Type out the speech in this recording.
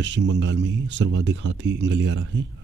पश्चिम बंगाल में ही सर्वाधिक हाथी गलियारा है।